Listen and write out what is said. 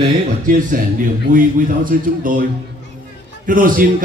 Và chia sẻ niềm vui với giáo xứ chúng tôi. Chúng tôi xin.